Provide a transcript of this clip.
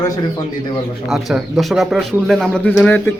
সরাসরি ফোন দিতে পারবো, সমস্যা আচ্ছা দর্শক, আপনারা শুনলেন, আমরা দুজনের।